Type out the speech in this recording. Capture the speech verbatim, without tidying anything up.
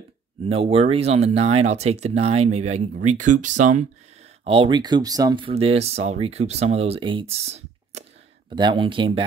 No worries on the nine. I'll take the nine. Maybe I can recoup some. I'll recoup some for this. I'll recoup some of those eights. But that one came back.